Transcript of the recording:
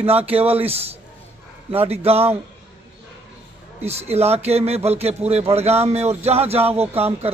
न केवल इस नाडी गांव, इस इलाके में, बल्कि पूरे बड़गाम में और जहां जहां वो काम कर।